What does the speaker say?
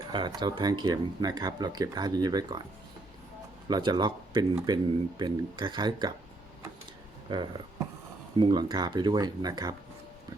เราแทงเข็มนะครับ เราเก็บได้อย่างนี้ไว้ก่อน เราจะล็อกเป็นคล้ายๆกับ มุงหลังคาไปด้วยนะครับ